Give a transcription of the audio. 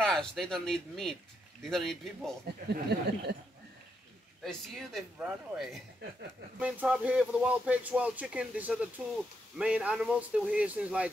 Grass, they don't need meat. They don't need people. They see you, they run away. Main trap here for the wild pigs, wild chicken. These are the two main animals. They were here since like.